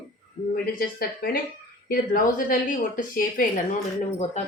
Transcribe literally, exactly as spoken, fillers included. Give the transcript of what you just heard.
Middle chest thirty five. ಇದು ಬ್ಲೌಸದಲ್ಲಿ ಒಟ್ಟು ಶೇಪೇ ಇಲ್ಲ ನೋಡಿರಿ, ನಿಮ್ಗೆ ಗೊತ್ತಾಗ್ತದೆ.